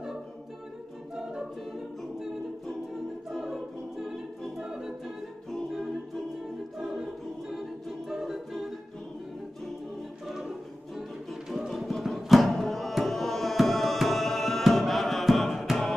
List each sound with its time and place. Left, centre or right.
3.3 s music: centre
5.7 s a capella: centre
6.8 s choir: centre
8.1 s music: centre
10.2 s music: centre